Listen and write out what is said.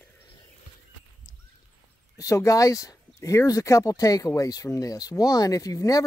So guys, here's a couple takeaways from this. One, if you've never